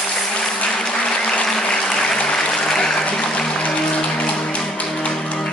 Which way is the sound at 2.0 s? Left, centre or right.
Left.